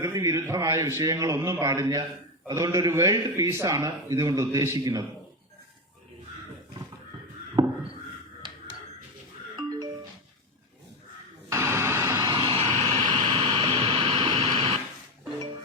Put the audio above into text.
പ്രകൃതി വിരുദ്ധമായ വിഷയങ്ങളൊന്നും പാടില്ല. അതുകൊണ്ടൊരു വേൾഡ് പീസാണ് ഇതുകൊണ്ട് ഉദ്ദേശിക്കുന്നത്.